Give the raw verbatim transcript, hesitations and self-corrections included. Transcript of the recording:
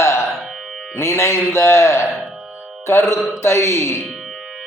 நினைந்த, கருத்தை.